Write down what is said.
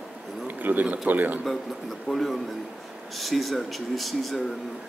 You know, including Napoleon. About Napoleon and Caesar, Julius Caesar, and